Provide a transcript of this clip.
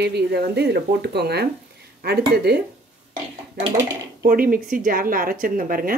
இதை வந்து இதில் போட்டுக்கோங்க. அடுத்தது நம்ம பொடி மிக்சி ஜாரில் அரைச்சிருந்தோம் பாருங்கள்.